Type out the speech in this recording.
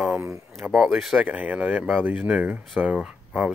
I bought these secondhand. I didn't buy these new, so obviously.